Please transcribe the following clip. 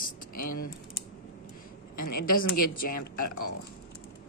In, and it doesn't get jammed at all.